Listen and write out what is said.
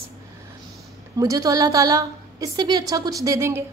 मुझे तो अल्लाह ताला इससे भी अच्छा कुछ दे देंगे।